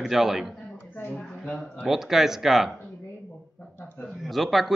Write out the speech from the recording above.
Ďalej. .sk. Zopakujem.